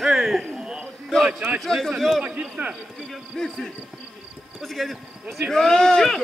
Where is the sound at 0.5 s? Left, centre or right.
Centre.